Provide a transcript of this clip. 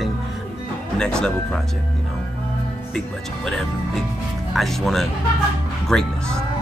Next level project, you know, big budget, whatever. I just want to greatness.